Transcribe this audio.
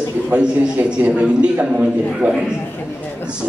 Países que se reivindican como intelectuales.